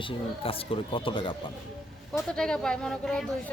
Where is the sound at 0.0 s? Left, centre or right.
Left.